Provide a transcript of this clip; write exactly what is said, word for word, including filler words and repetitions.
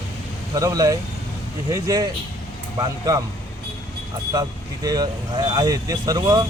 ठरवलं आहे की हे जे बांधकाम आत्ता तिथे आहे ते सर्व.